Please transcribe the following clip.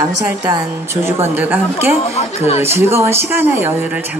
암살단 조직원들과 함께 그 즐거운 시간의 여유를.